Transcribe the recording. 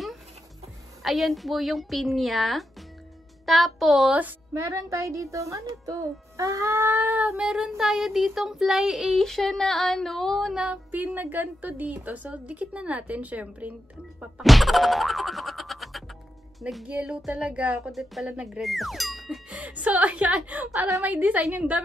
Ayan po yung pin niya. Tapos, meron tayo dito, ano to? Ah, meron tayo ditong Fly Asia na ano, na pin na ganito dito. So, dikit na natin, syempre. Ano, nag-yellow talaga ako. Dito pala nag-red ako. So, ayan. Para may design yung damit.